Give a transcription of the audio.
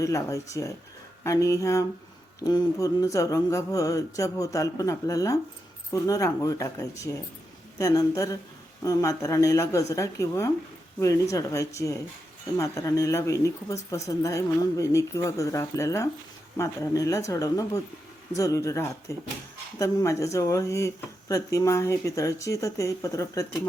लावायची आहे आणि ह्या पूर्ण चौरंगाच्या भोवताल पण आपल्याला पूर्ण रांगोळी टाकायची आहे. त्यानंतर माताराणीला गजरा किंवा वेणी चढवायची आहे. तर माताराणीला वेणी खूपच पसंत आहे, म्हणून वेणी किंवा गजरा आपल्याला माताराणीला चढवणं बहुत जरुरी राहते. आता मी माझ्याजवळ ही प्रतिमा आहे पितळची, तर ते प्रतिमा.